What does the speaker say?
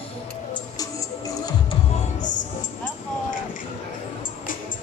Opo.